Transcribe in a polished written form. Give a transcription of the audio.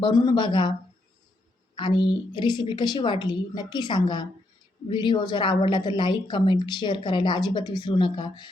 बनवून बघा आणि रेसिपी कशी वाटली नक्की सांगा. व्हिडिओ जर आवडला तर like, comment, share करायला अजिबात विसरू नका.